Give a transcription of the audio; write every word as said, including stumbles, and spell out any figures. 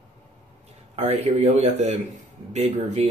All right, here we go. We got the big reveal.